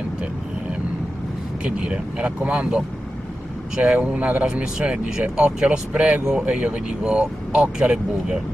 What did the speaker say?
Che dire, mi raccomando, c'è una trasmissione che dice occhio allo spreco e io vi dico occhio alle buche.